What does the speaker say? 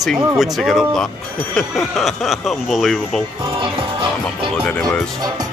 18 quid to get up that. Unbelievable. I'm not bothered anyways.